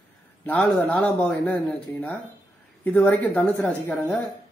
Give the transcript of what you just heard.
நாலாம் பாவம் என்ன நினைச்சீங்கன்னா, இது வரைக்கும் தனுசு ராசிக்காரங்க